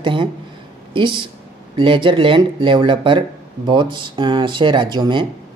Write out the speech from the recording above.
हैं। इस laser land leveller बहुत से राज्यों में।